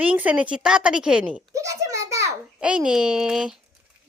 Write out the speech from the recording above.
Wings এনেছি, তাড়াতাড়ি খেয়ে নি। ঠিক আছে মা, দাও। এই নে।